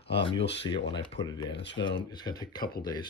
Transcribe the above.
You'll see it when I put it in. It's gonna take a couple days.